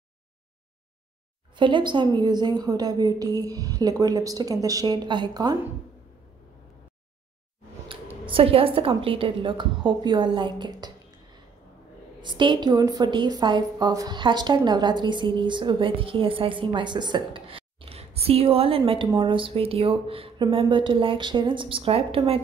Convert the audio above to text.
For lips, I'm using Huda Beauty liquid lipstick in the shade Icon. So here's the completed look. Hope you all like it. Stay tuned for day 5 of hashtag Navratri series with KSIC Mysore Silk. See you all in my tomorrow's video. Remember to like, share and subscribe to my